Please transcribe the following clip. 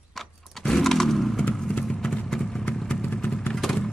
(no speech)